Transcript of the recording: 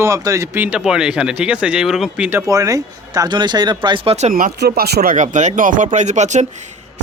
আপনার এই যে পিনটা পড়ে নেই এখানে, ঠিক আছে, যে এরকম পিনটা পড়ে নেই, তার জন্য এই শাড়িটার প্রাইস পাচ্ছেন মাত্র 500 টাকা। আপনার একদম অফার প্রাইসে পাচ্ছেন।